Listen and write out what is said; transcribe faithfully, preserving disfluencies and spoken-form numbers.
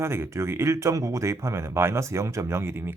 되겠죠. 여기 일 점 구구 대입하면 마이너스 영 점 영일이니까.